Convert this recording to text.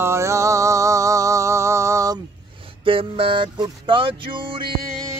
آیا۔ تے میں کٹاں چوری۔